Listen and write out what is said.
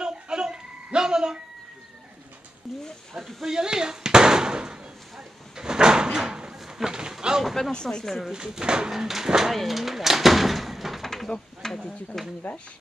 Non, ah non, non, non, non. Ah, tu peux y aller, hein. Non, pas dans ce sens-là. Aïe, aïe, aïe. Bon, Pas têtu comme une vache.